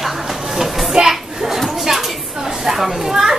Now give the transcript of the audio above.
上面。